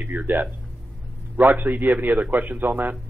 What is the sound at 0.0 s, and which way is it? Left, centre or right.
Speech, right.